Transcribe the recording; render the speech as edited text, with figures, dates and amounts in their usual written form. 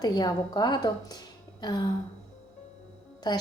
Є авокадо. Та.